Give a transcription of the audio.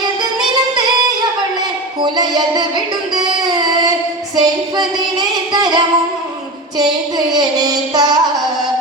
നിലന്തേ അവളെ കുലയത് വിടുந்து സെയ്ഫതിനെ തരമും ചെയ്ത് എനേതാ.